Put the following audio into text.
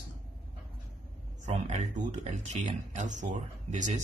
From L2 to L3 and L4, this is.